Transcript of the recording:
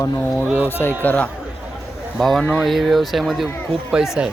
भावानो, व्यवसाय करा भावानो, हे व्यवसायामध्ये खूप पैसा आहे.